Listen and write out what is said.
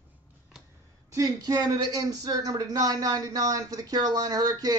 Team Canada insert number to 999 for the Carolina Hurricanes.